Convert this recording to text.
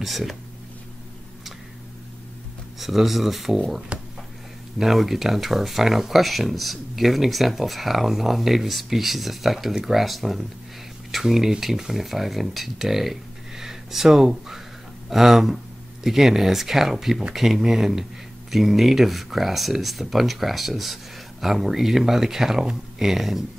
So those are the four. Now we get down to our final questions. Give an example of how non-native species affected the grassland between 1825 and today. So, again, as cattle people came in, the native grasses, the bunch grasses, were eaten by the cattle, and